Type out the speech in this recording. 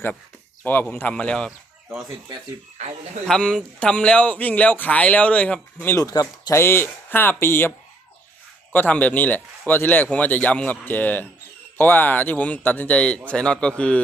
ครับ เพราะว่าผมทำมาแล้วครับ ต่อเสร็จ80หายไปแล้ว ทำแล้ววิ่งแล้วขายแล้วด้วยครับ ไม่หลุดครับใช้5 ปีครับ ก็ทำแบบนี้แหละเพราะว่าที่แรกผมว่าจะย้ำครับแต่เพราะว่าที่ผมตัดสินใจใส่น็อตก็คือ